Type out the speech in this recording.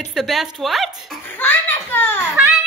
It's the best what? Hanukkah!